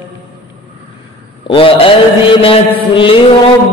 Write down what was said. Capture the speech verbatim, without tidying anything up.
وأذنت لربها.